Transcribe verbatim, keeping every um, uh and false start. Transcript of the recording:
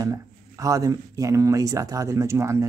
هذا يعني مميزات هذه المجموعة من.